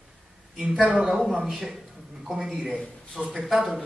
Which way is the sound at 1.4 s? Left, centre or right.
Centre.